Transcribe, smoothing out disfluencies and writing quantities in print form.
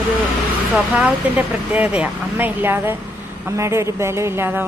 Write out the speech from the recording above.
ഒരു സ്വഭാവത്തിന്റെ പ്രത്യേകതയാണ്. അമ്മയില്ലാതെ, അമ്മയുടെ ഒരു ബലമില്ലാതെ.